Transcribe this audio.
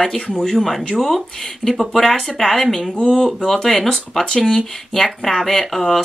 Těch mužů Mandžů, kdy po porážce právě Mingu bylo to jedno z opatření, jak právě